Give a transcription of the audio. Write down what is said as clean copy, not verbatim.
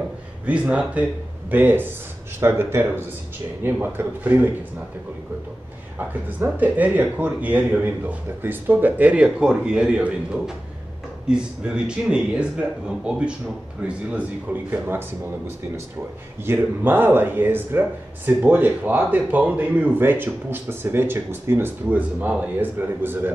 Vi znate BS, šta ga tera u zasićenje, makar otprilike znate koliko je to. A kada znate area core i area window, dakle iz toga area core i area window, iz veličine jezgra vam obično proizilazi kolika je maksimalna gustina struje. Jer mala jezgra se bolje hlade, pa onda imaju veću, pušta se veća gustina struje za mala jezgra nego za velika.